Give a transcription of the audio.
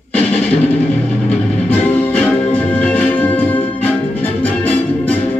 (no speech)